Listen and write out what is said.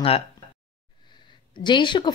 ஜெய்ஷுக்கு.